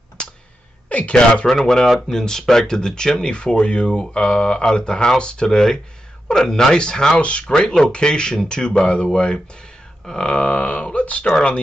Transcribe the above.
Hey, Catherine, I went out and inspected the chimney for you out at the house today. What a nice house. Great location, too, by the way. Let's start on the